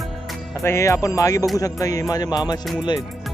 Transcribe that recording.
आता हे आपण मागे बघू शकता, हे माझ्या मामाची मुलं आहेत.